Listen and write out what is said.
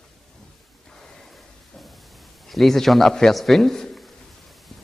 Ich lese schon ab Vers 5.